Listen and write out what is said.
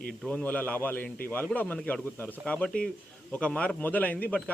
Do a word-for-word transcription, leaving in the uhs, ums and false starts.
ఈ డ్రోన్ వల్ల లాభాలు ఏంటి, వాళ్ళు కూడా మనకి అడుగుతున్నారు. సో కాబట్టి ఒక మార్పు మొదలైంది, బట్.